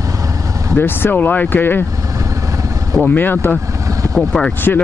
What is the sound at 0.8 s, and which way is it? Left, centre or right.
Speech, left.